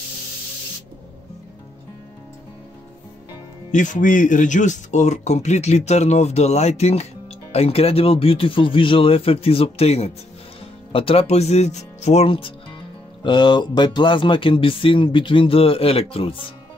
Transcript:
If we reduce or completely turn off the lighting, an incredible beautiful visual effect is obtained. A trapezoid formed by plasma can be seen between the electrodes.